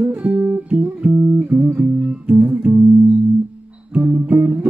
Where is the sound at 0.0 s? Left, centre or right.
Right.